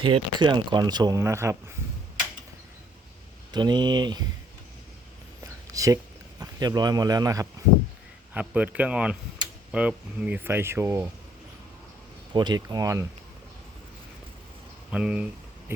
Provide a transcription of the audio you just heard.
Test เครื่องก่อนส่งนะครับ ตัวนี้ เช็คเรียบร้อยหมดแล้วนะครับ ครับเปิดเครื่อง on เปิบมีไฟโชว์ Protect on มัน